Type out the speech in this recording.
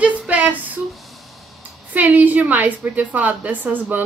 Despeço feliz demais por ter falado dessas bandas.